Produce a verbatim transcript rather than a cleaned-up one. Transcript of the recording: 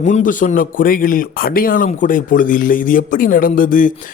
முன்பு சொன்ன குறைகளில் அடையாளம் கூட இப்பொழுது இல்லை. இது எப்படி நடந்தது?